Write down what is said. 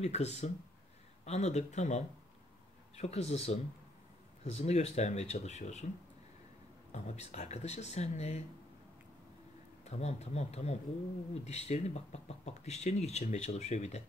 Bir kızsın. Anladık, tamam. Çok hızlısın. Hızını göstermeye çalışıyorsun. Ama biz arkadaşız seninle. Tamam tamam tamam. Oo, dişlerini bak bak bak bak, dişlerini geçirmeye çalışıyor bir de.